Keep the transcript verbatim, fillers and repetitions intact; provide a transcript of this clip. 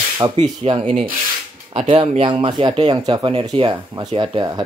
Habis yang ini. Ada yang masih ada yang Java Nersia, masih ada.